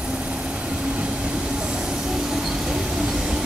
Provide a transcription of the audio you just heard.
(no speech)